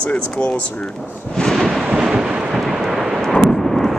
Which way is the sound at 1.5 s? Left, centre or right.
Centre.